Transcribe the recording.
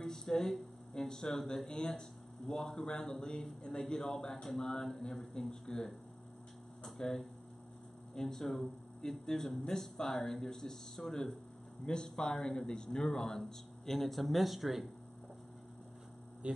State, and so the ants walk around the leaf and they get all back in line and everything's good. Okay? And so there's a misfiring, there's this sort of misfiring of these neurons, and it's a mystery. If